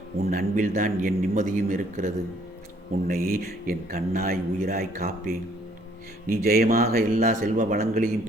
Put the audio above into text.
உன் அன்பில்தான் என் நிம்மதியும் இருக்கிறது. உன்னை என் கண்ணாய் உயிராய் காப்பேன். நீ ஜெயமாக எல்லா செல்வ வளங்களையும்.